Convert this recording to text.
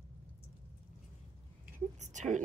Let's turn